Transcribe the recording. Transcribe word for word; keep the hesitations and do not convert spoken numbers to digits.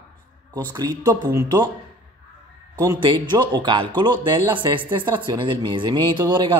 Con scritto appunto conteggio o calcolo della sesta estrazione del mese, metodo regalato.